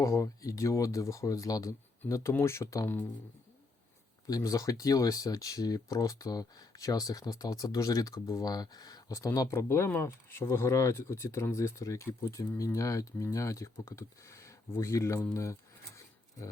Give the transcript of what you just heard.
І діоди виходять з ладу не тому, що там їм захотілося, чи просто час їх настав. Це дуже рідко буває. Основна проблема, що вигорають оці транзистори, які потім міняють, міняють їх, поки тут вугіллям не.